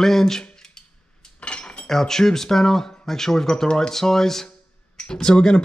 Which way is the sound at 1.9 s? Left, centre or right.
Centre.